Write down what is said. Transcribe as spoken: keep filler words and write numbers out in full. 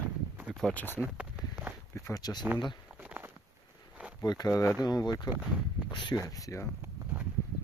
Bir parçasını. Bir parçasını da Boyka'ya verdim ama Boyka kusuyor hepsi ya.